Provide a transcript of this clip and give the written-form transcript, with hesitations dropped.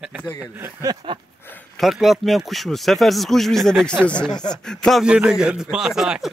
Bize gelin. Takla atmayan kuş mu? Sefersiz kuş mu izlemek istiyorsunuz? Tam yerine geldim.